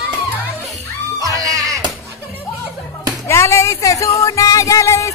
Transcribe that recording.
Ya le diste una, ya le diste.